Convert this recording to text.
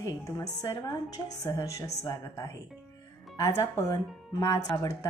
तुम्हा सर्वांचे सहर्ष स्वागत आहे. आज आपण माझा आवडता.